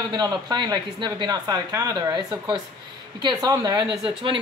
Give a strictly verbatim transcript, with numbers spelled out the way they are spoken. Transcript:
Been on a plane, like he's never been outside of Canada, right? So of course he gets on there and there's a twenty